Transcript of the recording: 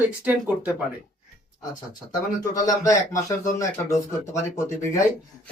Extend করতে পারে। আচ্ছা আচ্ছা, তার মানে টোটালি আমরা এক মাসের জন্য একটা ডোজ করতে পারি প্রতি বিঘায়।